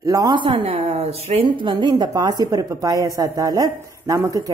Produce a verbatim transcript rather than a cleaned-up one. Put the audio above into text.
Loss ஆன strength வந்து இந்த பாசிப்பருப்பு பாயாசத்தால் நமக்கு.